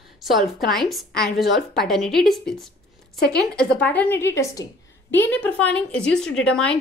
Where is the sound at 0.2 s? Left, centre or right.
Centre.